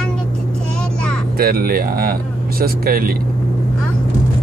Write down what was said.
தெரியலையா? மிஸ்ஸஸ் கைலி.